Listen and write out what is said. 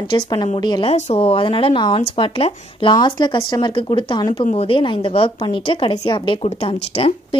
Adjust பண்ண முடியலை. So அதனால் நான் ஆன் ஸ்பாட்டில் லாஸ்ட்டில் கஸ்டமருக்கு கொடுத்து அனுப்பும்போதே நான் இந்த ஒர்க் பண்ணிவிட்டு கடைசியாக அப்படியே கொடுத்து அனுப்பிச்சிட்டேன்.